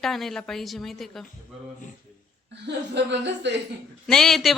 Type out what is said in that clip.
आणायला पाहिजे, माहितीये का? बरोबर नसतंय. नाही नाही, ते.